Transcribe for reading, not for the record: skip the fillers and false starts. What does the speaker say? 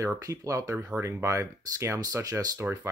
There are people out there hurting by scams such as StoriFi